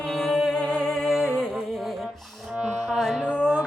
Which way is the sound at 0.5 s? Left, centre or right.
Centre.